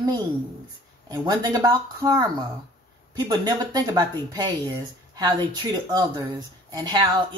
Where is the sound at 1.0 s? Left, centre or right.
Centre.